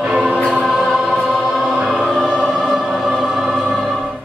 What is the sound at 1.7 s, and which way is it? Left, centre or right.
Choir, centre.